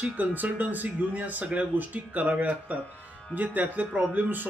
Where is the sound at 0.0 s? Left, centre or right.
Right.